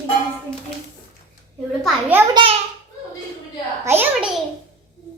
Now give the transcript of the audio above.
ഇവിടെ പഴം എവിടെ? പഴം എവിടെ?